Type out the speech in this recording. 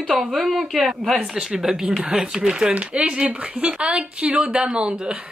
T'en veux mon cœur? Bah, se lèche les babines, tu m'étonnes. Et j'ai pris 1 kilo d'amandes.